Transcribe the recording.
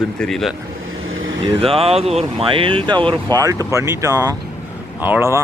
தெரியல. ஏதாவது ஒரு மைல்டாக ஒரு ஃபால்ட்டு பண்ணிட்டோம், அவ்வளோதான்.